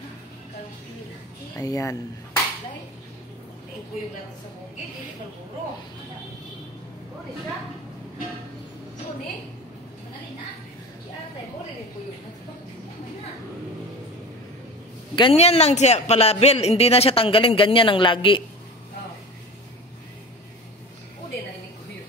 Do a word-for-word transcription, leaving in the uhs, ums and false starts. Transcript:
Ayan. Ganyan lang siya pala, Bill. Hindi na siya tanggalin. Ganyan ang lagi.